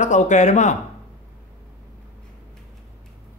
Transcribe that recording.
Rất là ok đúng không?